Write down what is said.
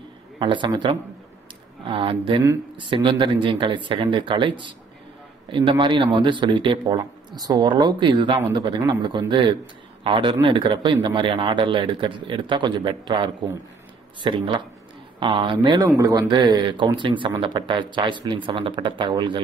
Mallasamudram, then Sengunthar engineering college second college, இந்த மாதிரி நம்ம வந்து சொல்லிகிட்டே போகலாம். ஸோ ஓரளவுக்கு இதுதான் வந்து பார்த்திங்கன்னா நம்மளுக்கு வந்து ஆர்டர்னு எடுக்கிறப்ப இந்த மாதிரியான ஆர்டரில் எடுத்தால் கொஞ்சம் பெட்டராக இருக்கும். சரிங்களா? மேலும் உங்களுக்கு வந்து கவுன்சிலிங் சம்மந்தப்பட்ட, சாய்ஸ் ஃபில்லிங் சம்மந்தப்பட்ட தகவல்கள்.